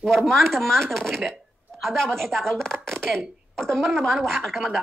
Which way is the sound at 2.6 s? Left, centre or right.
Centre.